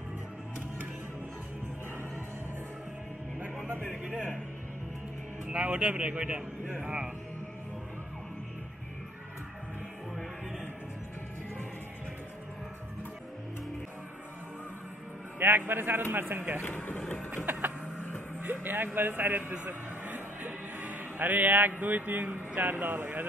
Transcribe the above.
না, ওটা ব্রেক, ওইটা। হ্যাঁ, একবারে চারত মারছেন কে? একবারে চারের দিছে। আরে 1 2 3 4 দেওয়া লাগে।